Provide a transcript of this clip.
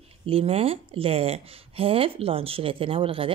لما لا have lunch نتناول غداء.